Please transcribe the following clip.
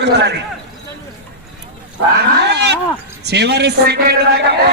చివరి సెకండ్ దాకా.